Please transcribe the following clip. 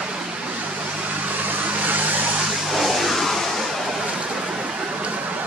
(no speech)